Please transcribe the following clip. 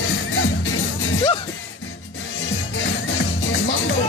Mambo.